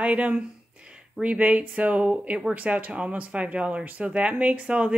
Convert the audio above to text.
Item rebate, so it works out to almost $5. So that makes all